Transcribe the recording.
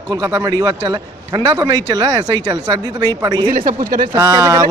कोलकाता में रिवाज चला है, ठंडा तो नहीं चल रहा है, ऐसा ही चल, सर्दी तो नहीं पड़ी है, इसीलिए सब कुछ कर रहे हैं, सब कैसे कर रहे हैं?